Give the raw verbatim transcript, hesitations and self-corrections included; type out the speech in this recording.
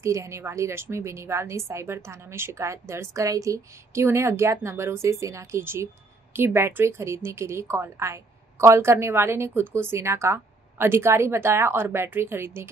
की रहने वाली रश्मि बेनीवाल ने साइबर थाना में शिकायत दर्ज कराई थी कि उन्हें अज्ञात नंबरों से सेना की जीप की बैटरी खरीदने के लिए कॉल आए। कॉल करने वाले ने खुद को सेना का अधिकारी बताया और बैटरी खरीदने के।